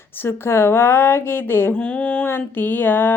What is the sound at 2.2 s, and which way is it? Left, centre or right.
Speech, left.